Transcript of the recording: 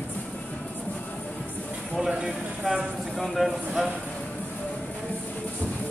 Håller typ 5 sekunder eller sånt där.